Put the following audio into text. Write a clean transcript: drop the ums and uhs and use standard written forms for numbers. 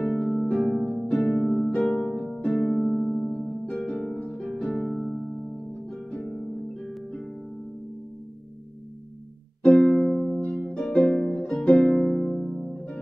(no speech)